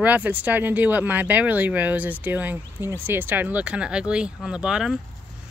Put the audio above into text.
Rough, it's starting to do what my Beverly Rose is doing. You can see it's starting to look kind of ugly on the bottom.